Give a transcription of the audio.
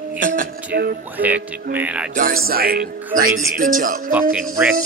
Getting too hectic, man. I just went crazy and fucking wrecked.